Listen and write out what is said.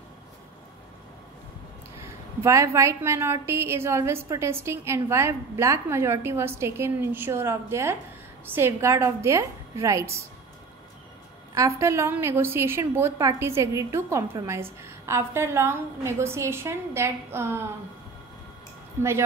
Why white minority is always protesting and why black majority was taken in sure of their safeguard of their rights. After long negotiation, both parties agreed to compromise. After long negotiation, that majority.